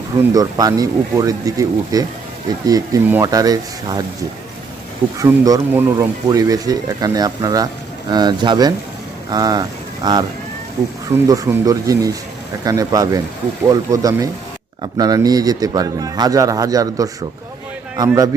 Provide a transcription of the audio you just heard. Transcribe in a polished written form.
সুন্দর পানি উপরের দিকে উঠে, এটি একটি মোটরের সাহায্যে। খুব সুন্দর মনোরম পরিবেশে এখানে আপনারা যাবেন আর খুব সুন্দর সুন্দর জিনিস এখানে পাবেন। খুব অল্প দামে আপনারা নিয়ে যেতে পারবেন। হাজার হাজার দর্শক আমরা।